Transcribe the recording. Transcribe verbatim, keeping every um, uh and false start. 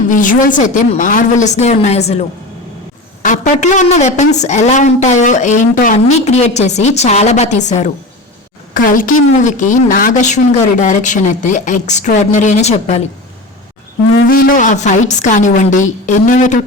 Visuals అయితే మార్వలెస్గా ఉన్నాయి అసలు. అప్పట్లో ఉన్న వెపన్స్ ఎలా ఉంటాయో ఏంటో అన్నీ క్రియేట్ చేసి చాలా బాగా తీశారు. కల్కి మూవీకి నాగ్ అశ్విన్ గారి డైరెక్షన్ అయితే ఎక్స్ట్రాడినరీ అనే చెప్పాలి. మూవీలో ఆ ఫైట్స్ కానివ్వండి, ఇన్నోవేటివ్.